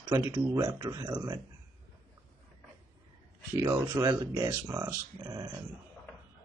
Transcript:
22 Raptor helmet. She also has a gas mask and.